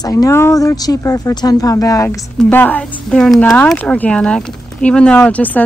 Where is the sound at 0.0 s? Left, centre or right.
Centre.